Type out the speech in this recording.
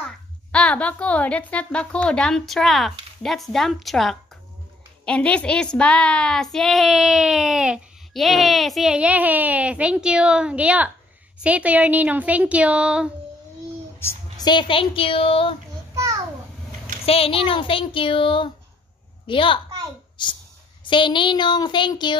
Ah, bako. That's not bako. Dump truck. That's dump truck. And this is bus. Yay! Yay! Say yay! Thank you. Giyo. Say to your ninong, thank you. Say thank you. Say ninong, thank you. Giyo. Say ninong, thank you.